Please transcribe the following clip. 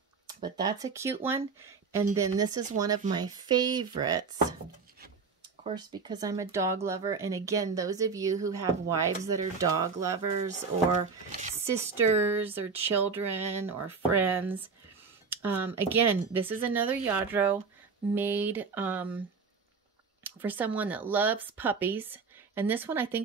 But that's a cute one. And then this is one of my favorites. Of course, because I'm a dog lover. And again, those of you who have wives that are dog lovers or sisters or children or friends. Again, this is another Lladro made for someone that loves puppies. And this one I think